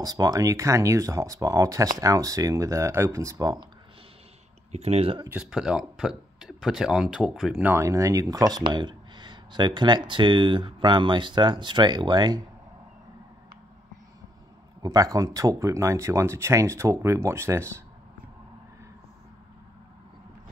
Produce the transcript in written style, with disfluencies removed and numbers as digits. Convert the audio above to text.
Hotspot, and you can use a hotspot. I'll test it out soon with an open spot. You can use it, just put it on talk group 9, and then you can cross mode. So connect to Brandmeister straight away. We're back on talk group 921. To change talk group, watch this.